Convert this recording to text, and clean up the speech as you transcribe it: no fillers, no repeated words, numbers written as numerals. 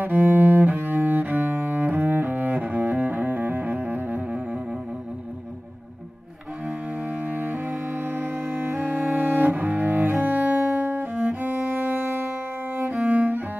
(no speech)